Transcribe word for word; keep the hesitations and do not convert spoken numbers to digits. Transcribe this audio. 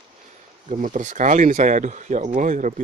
Gemeter sekali nih saya, aduh ya Allah ya Rabbi.